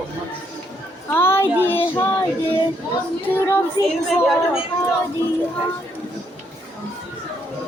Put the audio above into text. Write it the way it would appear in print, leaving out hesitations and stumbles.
Haydi haydi. Trafik var. Haydi haydi.